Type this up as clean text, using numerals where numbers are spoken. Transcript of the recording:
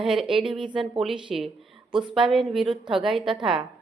શહેર એ ડિવિઝન પોલીસે પુષ્પાબેન વિરુદ્ધ ઠગાઈ તથા